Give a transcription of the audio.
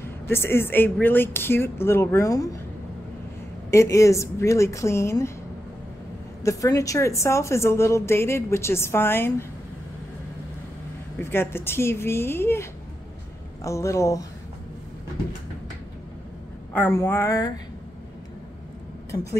This is a really cute little room. It is really clean. The furniture itself is a little dated, which is fine. We've got the TV, a little armoire, complete.